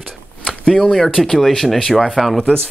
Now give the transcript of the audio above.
The only articulation issue I found with this